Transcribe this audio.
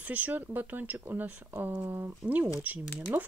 Еще батончик у нас не очень мне, но